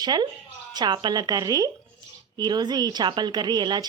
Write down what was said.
Special చేపల curry. ఈరోజు ఈ చేపల కర్రీ ఎలా